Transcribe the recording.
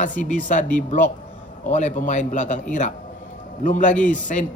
Masih bisa diblok oleh pemain belakang Irak. Belum lagi Saint.